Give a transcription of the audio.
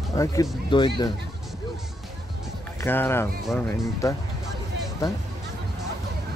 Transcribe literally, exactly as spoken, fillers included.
Olha que doida. Caravana, não tá? Tá?